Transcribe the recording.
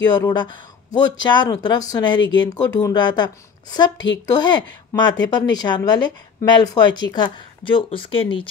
की ओर उड़ा। वो चारों तरफ सुनहरी गेंद को ढूंढ रहा था। सब ठीक तो है? माथे पर निशान वाले मैलफॉय चीखा, जो उसके नीचे।